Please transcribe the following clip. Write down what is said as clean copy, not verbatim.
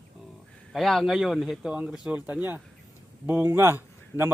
Oh. Kaya ngayon, ito ang resulta niya. Bunga na.